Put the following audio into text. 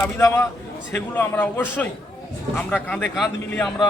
দাবি দাওয়া, সেগুলো আমরা অবশ্যই আমরা কাঁধে কাঁধ মিলিয়ে আমরা।